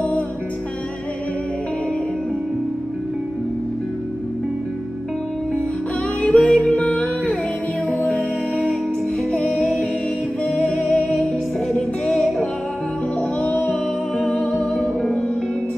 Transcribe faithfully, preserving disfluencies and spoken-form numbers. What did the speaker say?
Time. I would mine your words, hey, they said it did all.